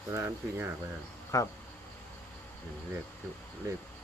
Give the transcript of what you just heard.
เวลามันซื้อยากว่าซั่น ครับ เลข